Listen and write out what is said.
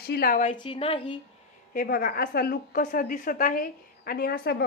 अशी लावायची नाही. हे बघा, असा लुक कसा दिसत आहे आणि असा बघा.